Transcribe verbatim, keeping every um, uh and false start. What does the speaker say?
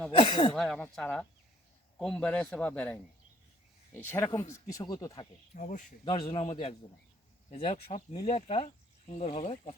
বলছে যে ভাই আমার চারা কম বেড়াইছে বা বেড়ায়নি, এই সেরকম কৃষকও তো থাকে। অবশ্যই। দশ জনের মধ্যে একজন। যাই হোক, সব মিলে একটা সুন্দরভাবে কথা।